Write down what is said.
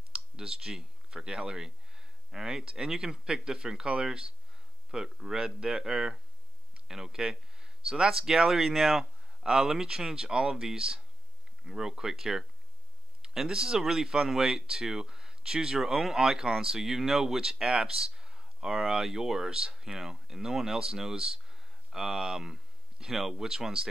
Just G for gallery. Alright, and you can pick different colors. Put red there and okay. So that's gallery now. Let me change all of these real quick here. And this is a really fun way to choose your own icon so you know which apps are yours, and no one else knows which ones.